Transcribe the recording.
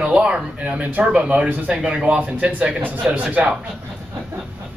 Alarm and I'm in turbo mode, is this thing going to go off in 10 seconds instead of 6 hours?